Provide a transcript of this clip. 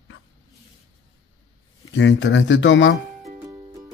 Quiero instalar este toma.